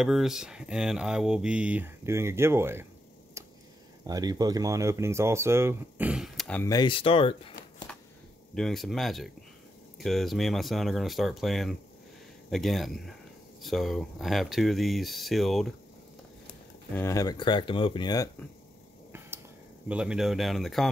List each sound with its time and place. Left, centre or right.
0.0 s speech: centre
4.0 s speech: centre; by 7.5 s left
7.9 s a sound: centre
8.5 s speech: centre
16.9 s speech: centre
19.9 s speech: centre